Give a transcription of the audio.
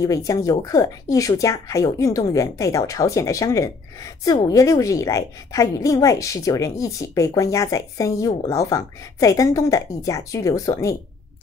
一位将游客、艺术家还有运动员带到朝鲜的商人。自5月6日以来，他与另外19人一起被关押在315牢房，在丹东的一家拘留所内。